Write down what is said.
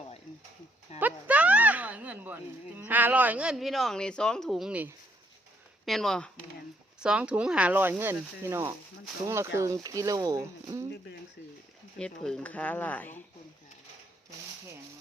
ปัดตา 500 เงินบ่นี่ 500 เงินพี่น้องนี่ สองถุงนี่ แม่นบ่ แม่น สองถุง 500 เงินพี่น้อง ถุงละครึ่งกิโล ได้แบ่งซื้อ เห็ดเผิ้งขาลาย สองคนค่ะ แข็ง